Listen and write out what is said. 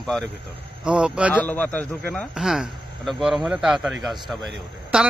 পাওয়ারের ভিতর। ও, আলো বাতাস ঢোকে না। হ্যাঁ, ওটা গরম হলে তাড়াতাড়ি গাছটা বাইরে ওঠে। তার।